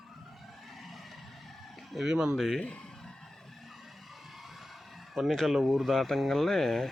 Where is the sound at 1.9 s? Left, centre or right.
Centre.